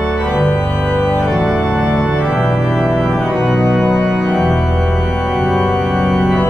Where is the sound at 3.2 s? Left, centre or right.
Centre.